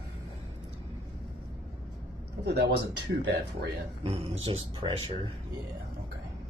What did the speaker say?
Hopefully that wasn't too bad for you. It's just pressure. Yeah, okay.